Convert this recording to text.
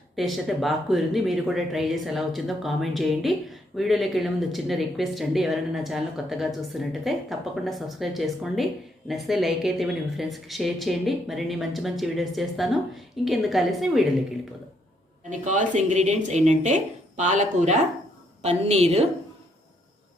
Taste అయితే బాగా కుదిరింది. మీరు కూడా ట్రై చేసి ఎలా వచ్చిందో కామెంట్ చేయండి. వీడియోలోకి వెళ్ళే ముందు చిన్న రిక్వెస్ట్ అండి, ఎవరైనా నా ఛానల్ కొత్తగా చూస్తున్నట్టయితే తప్పకుండా సబ్స్క్రైబ్ చేసుకోండి. నచ్చితే లైక్ అయితే మీ ఫ్రెండ్స్కి షేర్ చేయండి. మరిన్ని మంచి మంచి వీడియోస్ చేస్తాను. ఇంకెందుకు ఆలస్యం, వీడియోలోకి వెళ్ళిపోదాం. దానికి కావాల్సిన ఇంగ్రీడియంట్స్ ఏంటంటే పాలకూర, పన్నీరు.